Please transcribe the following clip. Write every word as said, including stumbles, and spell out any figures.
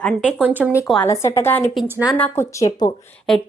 అంటే కొంచెం నీకు అలసటగా అనిపించినా నాకు చెప్పు.